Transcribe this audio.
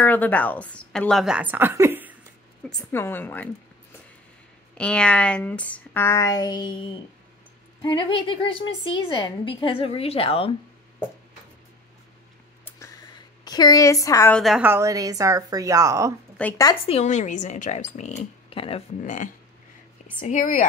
Carol the Bells. I love that song. It's the only one. And I kind of hate the Christmas season because of retail. Curious how the holidays are for y'all. Like, that's the only reason it drives me kind of meh. Okay, so here we are.